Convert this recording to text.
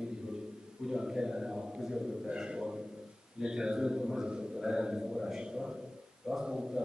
Hogy hogyan kellene a közigazgatástól, hogyan kellene az önkormányzatoktól elvenni forrásokat. De azt mondta,